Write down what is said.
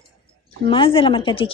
Más de la marca.